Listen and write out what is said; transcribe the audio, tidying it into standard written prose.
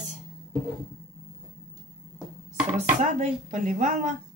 С рассадой поливала.